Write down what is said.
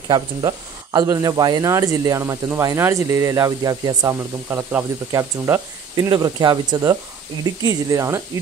പ്രഖ്യാപിച്ചിട്ടുണ്ട്. അതുപോലെ തന്നെ വയനാട് ജില്ലയാണ് മറ്റൊന്ന്. വയനാട് ജില്ലയിലെ എല്ലാ വിദ്യാഭ്യാസ സ്ഥാപനങ്ങൾക്കും കളക്ടർ അവധി പ്രഖ്യാപിച്ചിട്ടുണ്ട്. പിന്നീട് പ്രഖ്യാപിച്ചത് ഇടുക്കി ജില്ലയിലാണ്.